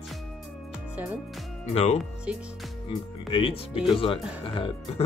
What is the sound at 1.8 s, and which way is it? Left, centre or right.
Speech, left.